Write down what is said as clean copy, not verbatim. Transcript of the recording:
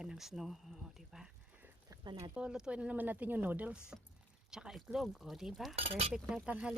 Ng snow, oh, di ba? Takpan natin. Lutuin na naman natin yung noodles. Tsaka itlog, oh, di ba? Perfect ng tanghali.